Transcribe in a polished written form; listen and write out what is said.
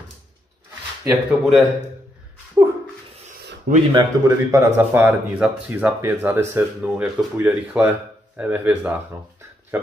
Jak to bude. Uvidíme, jak to bude vypadat za pár dní, za 3, za 5, za 10 dnů, jak to půjde rychle, je ve hvězdách, no. Teďka.